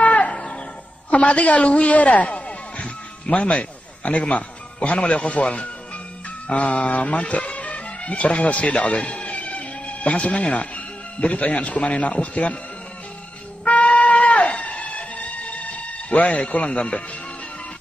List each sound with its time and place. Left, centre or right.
0.0 s music: left
1.1 s a woman's voice: left
13.7 s music: left